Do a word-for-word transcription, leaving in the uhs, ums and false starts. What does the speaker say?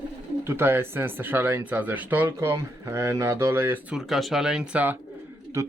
Tutaj jest syn szaleńca ze sztolką, e, na dole jest córka szaleńca.